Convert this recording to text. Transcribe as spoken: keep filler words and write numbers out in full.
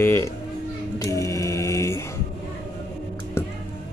Di.